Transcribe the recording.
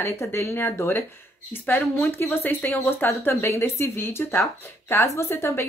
Caneta delineadora. Espero muito que vocês tenham gostado também desse vídeo, tá? Caso você também